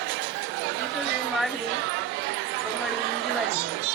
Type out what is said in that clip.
Dito na yung money. Money.